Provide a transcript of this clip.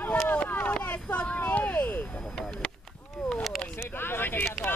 Jó lesz az még! Szép gyerekeket!